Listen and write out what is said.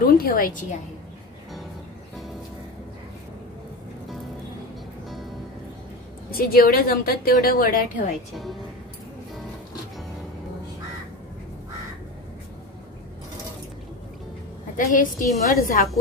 ठेवायची आहे. असे जेवढ्या जमतात तेवढ्या वड्या ठेवायच्या. आता हे स्टीमर झाकून.